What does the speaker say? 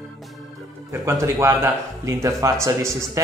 Per quanto riguarda l'interfaccia di sistema,